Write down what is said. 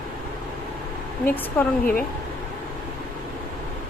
Mix करून घेवे.